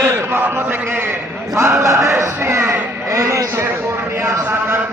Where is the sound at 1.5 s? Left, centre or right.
Right.